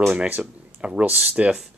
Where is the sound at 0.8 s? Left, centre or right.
Right.